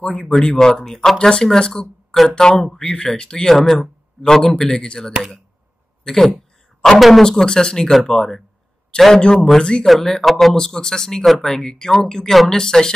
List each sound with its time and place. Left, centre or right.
0.0 s speech: centre
2.5 s speech: centre
3.4 s speech: centre
7.2 s speech: centre
9.8 s speech: centre
11.5 s speech: centre